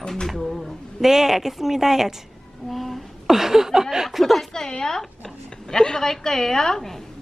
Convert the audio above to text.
언니도. 네, 알겠습니다. 해야지. 네. 약속할 거예요? 약속할 거예요? 네.